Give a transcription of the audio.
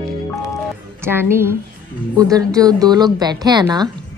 जानी, उधर जो दो लोग बैठे हैं ना।